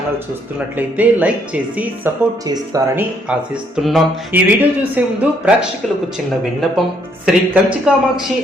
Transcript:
చూస్తున్నట్లయితే లైక్ చేసి సపోర్ట్ చేస్తారని ఆశిస్తున్నాం. ఈ వీడియో చూసే ముందు ప్రేక్షకులకు చిన్న విన్నపం. శ్రీ కంచికామాక్షి